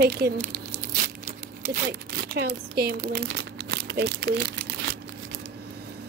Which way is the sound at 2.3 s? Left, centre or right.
Right.